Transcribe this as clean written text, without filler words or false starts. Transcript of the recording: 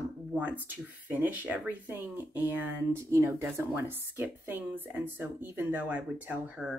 wants to finish everything and, you know, doesn't want to skip things. And so even though I would tell her,